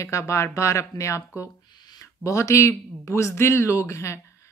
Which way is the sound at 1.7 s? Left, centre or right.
Left.